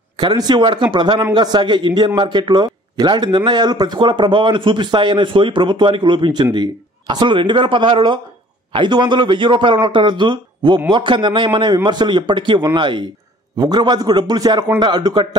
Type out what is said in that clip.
Currency వాడకం ప్రధానంగా సాగే ఇండియన్ మార్కెట్లో ఇలాంటి నిర్ణయాలు ప్రతికూల ప్రభావాన్ని చూపిస్తాయనే సోయి ప్రభుత్వానికి లోపించింది. అసలు 2016లో 500, 1000 రూపాయల నోట్ల రద్దు ఓ మూర్ఖ నిర్ణయమనే విమర్శలు ఇప్పటికీ ఉన్నాయి. ఉగ్రవాదికు డబ్బులు చేరకుండా అడ్డుకట్ట.